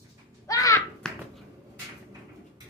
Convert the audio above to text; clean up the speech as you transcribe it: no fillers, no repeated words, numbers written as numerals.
Ah!